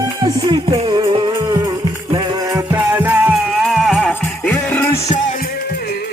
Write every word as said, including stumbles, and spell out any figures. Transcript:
యేసుతో నూతన యెరూషలేము.